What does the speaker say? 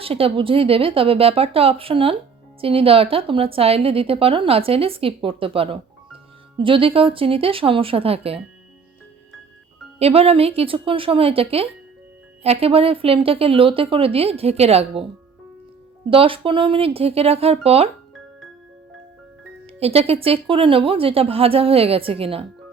সেটা বুঝেই দেবে, তবে ব্যাপারটা অপশনাল, চিনি দেওয়াটা তোমরা চাইলে দিতে পারো, না চাইলে স্কিপ করতে পারো যদি কারো চিনিতে সমস্যা থাকে। এবার আমি কিছুক্ষণ সময় এটাকে একেবারে ফ্লেমটাকে লোতে করে দিয়ে ঢেকে রাখবো। 10-15 মিনিট ঢেকে রাখার পর এটাকে চেক করে নেব যেটা ভাজা হয়ে গেছে কিনা।